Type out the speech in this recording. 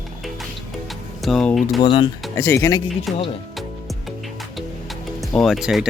তো উদ্বোধন। আচ্ছা, এখানে কি কিছু হবে? ও আচ্ছা, এটা।